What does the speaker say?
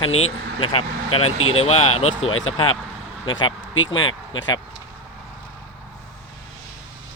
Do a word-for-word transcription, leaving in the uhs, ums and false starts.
คันนี้นะครับการันตีเลยว่ารถสวยสภาพนะครับติ๊กมากนะครับ